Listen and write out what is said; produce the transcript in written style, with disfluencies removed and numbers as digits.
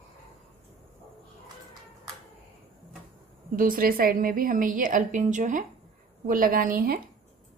दूसरे साइड में भी हमें ये अल्पिन जो है वो लगानी है।